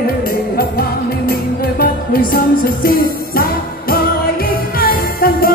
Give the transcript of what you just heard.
去離合，盼你面對不會心術瀟灑，來亦燈光。